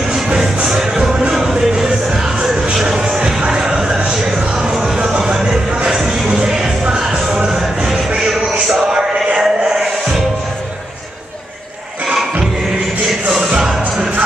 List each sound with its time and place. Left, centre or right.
0.1 s music: centre
2.8 s vehicle: centre
4.4 s music: centre
13.6 s music: centre